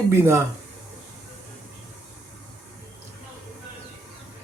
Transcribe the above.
Bina.